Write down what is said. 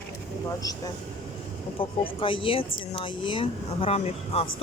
Бачите, упаковка є, ціна є, грамів,